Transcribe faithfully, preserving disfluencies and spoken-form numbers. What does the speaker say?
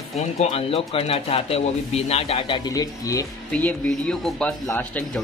Phone को unlock करना चाहते हैं वो भी बिना डाटा डिलीट किए, तो ये वीडियो को बस लास्ट तक जरूर।